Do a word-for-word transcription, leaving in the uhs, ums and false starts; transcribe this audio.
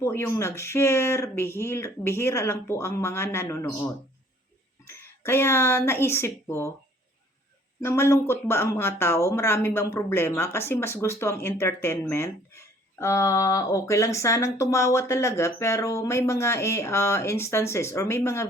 Po yung nag-share, bihir, bihira lang po ang mga nanonood. Kaya naisip ko na malungkot ba ang mga tao? Marami bang problema? Kasi mas gusto ang entertainment. Ah, okay lang sanang tumawa talaga, pero may mga eh, ah, instances or may mga